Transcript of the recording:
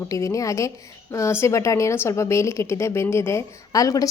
ಬಿಟ್ಟಿದ್ದೀನಿ. ಹಾಗೆ ಹಸಿ ಬಟಾಣಿಯನ್ನು ಸ್ವಲ್ಪ ಬೇಯಲಿಕ್ಕೆ ಇಟ್ಟಿದ್ದೆ, ಬೆಂದಿದೆ. ಆಲೂಗಡ್ಡೆ.